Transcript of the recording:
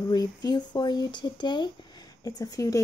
Review for you today. It's a few days.